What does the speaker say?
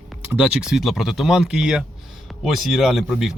Датчик світла протитуманки є. Ось її реальний пробіг.